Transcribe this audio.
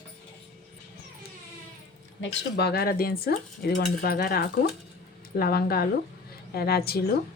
Next bagara దినుసు, ఇదిగోండి బగారా ఆకు, లవంగాలు, ఎలాచీలు.